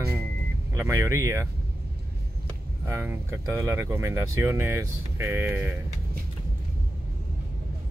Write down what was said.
La mayoría han captado las recomendaciones.